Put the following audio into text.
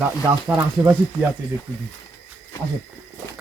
গাছটার আশেপাশে কি আছে দেখতে দিই। আসেন।